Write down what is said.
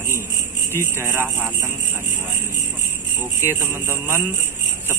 Di daerah Lateng, Banyuwangi. Oke teman-teman.